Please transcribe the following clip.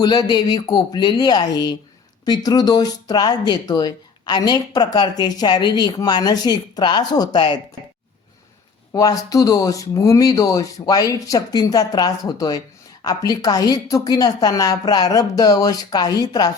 कुलदेवी कोपलेली आहे, पितृदोष त्रास देतोय, अनेक प्रकारचे शारीरिक मानसिक त्रास होत आहेत, वास्तुदोष, भूमिदोष, वाईट शक्तींचा त्रास होतोय, आपली काहीच चुकी नसताना प्रारब्धवश काही त्रास.